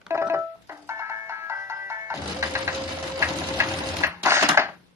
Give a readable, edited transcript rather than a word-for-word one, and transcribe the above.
(no speech)